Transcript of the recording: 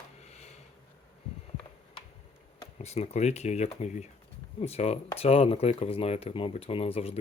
Ось наклейки як нові. Ну, ця наклейка, ви знаєте, мабуть, вона завжди.